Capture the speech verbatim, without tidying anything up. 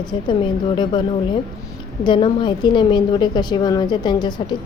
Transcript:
तर मेदूवडे बनवले. ज्यांना माहिती नाही मेदूवडे कसे बनवायचे त्यांच्यासाठी.